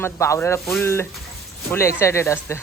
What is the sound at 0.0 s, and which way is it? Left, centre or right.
Speech, centre.